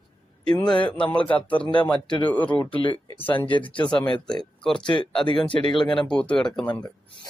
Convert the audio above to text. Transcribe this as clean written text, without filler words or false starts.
ഇന്ന് നമ്മൾ ഖത്തറിന്റെ മറ്റൊരു റൂട്ടിൽ സഞ്ചരിച്ച സമയത്ത് കുറച്ച് അധികം ചെടികൾ ഇങ്ങനെ പൂത്ത് കിടക്കുന്നുണ്ട്.